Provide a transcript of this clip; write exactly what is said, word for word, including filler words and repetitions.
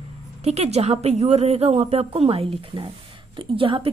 ठीक है, जहाँ पे योर रहेगा वहां पे आपको माई लिखना है। तो यहाँ पे।